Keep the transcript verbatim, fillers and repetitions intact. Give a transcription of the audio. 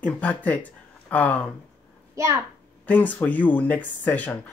Impacted um, Yeah. things for you next session.